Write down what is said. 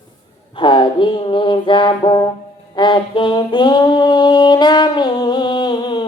হারিয়ে যাব একদিন আমি।